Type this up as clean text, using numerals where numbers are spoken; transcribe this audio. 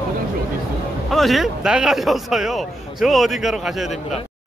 화장실 어디 있어? 화장실? 나가셔서요. 저 어딘가로 가셔야 됩니다.